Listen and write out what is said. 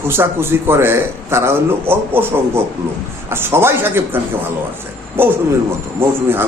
খুসাখুসি করে তারা হলো অল্প সংখ্যক লোক, আর সবাই শাকিব খানকে ভালোবাসে, মৌসুমীর মতো, মৌসুমী।